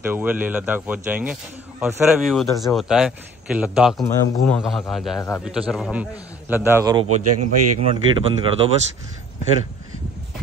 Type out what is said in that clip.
हुए लेह लद्दाख पहुंच जाएंगे। और फिर अभी उधर से होता है कि लद्दाख में अब घूमा कहाँ कहाँ जाएगा। अभी तो सिर्फ हम लद्दाख और वो पहुंच जाएंगे। भाई एक मिनट गेट बंद कर दो बस फिर।